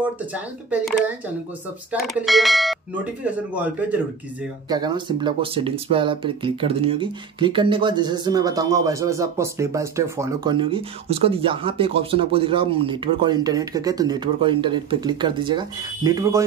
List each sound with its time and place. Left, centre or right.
0.3 s speech: centre